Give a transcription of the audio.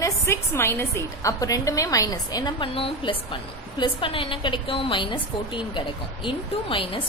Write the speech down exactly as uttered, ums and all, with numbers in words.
Six minus eight, அப்போ ரெண்டுமே minus. என்ன பண்ணும்? பிளஸ் பண்ணும். பிளஸ் பண்ண என்ன கிடைக்கும்? மைனஸ் ஃபோர்டீன் கிடைக்கும். Into minus.